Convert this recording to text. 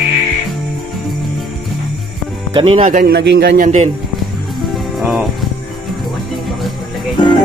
Kanina naging ganyan din. Oh. Bukas na yung baklas paglagay.